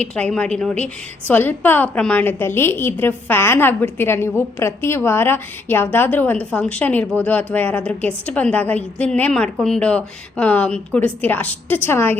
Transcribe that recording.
Try ಮಾಡಿ ನೋಡಿ. ಸ್ವಲ್ಪ ಪ್ರಮಾಣದಲ್ಲಿ ಇದ್ರ ಫ್ಯಾನ್ ಆಗಿಬಿಡ್ತೀರ ನೀವು. ಪ್ರತಿ ವಾರ ಯಾವುದಾದ್ರೂ ಒಂದು ಫಂಕ್ಷನ್ ಇರ್ಬೋದು ಅಥವಾ ಯಾರಾದರೂ ಗೆಸ್ಟ್ ಬಂದಾಗ ಇದನ್ನೇ ಮಾಡಿಕೊಂಡು ಕುಡಿಸ್ತೀರ, ಅಷ್ಟು ಚೆನ್ನಾಗಿ.